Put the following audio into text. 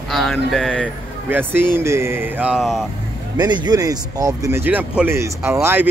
And we are seeing the many units of the Nigerian police arriving.